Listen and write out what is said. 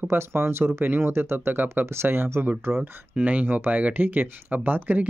पास 500 रुपये नहीं होते तब तक आपका पैसा यहाँ पर विड्रॉल नहीं हो पाएगा, ठीक है। अब बात करें।